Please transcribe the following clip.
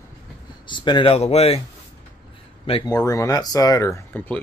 Spin it out of the way, make more room on that side, or completely.